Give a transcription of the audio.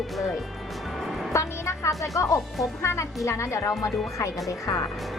เลย ตอนนี้นะคะจอยก็อบครบ 5 นาทีแล้วนะ เดี๋ยวเรามาดูไข่กันเลยค่ะ